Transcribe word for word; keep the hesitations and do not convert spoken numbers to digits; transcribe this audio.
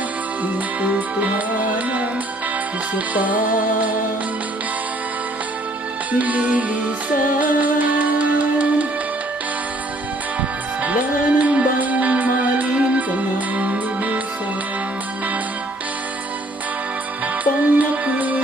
Iyong totohanan ay siya pang nililisan. Kasalanan bang mahalin ka ng lubusan? Upang ako'y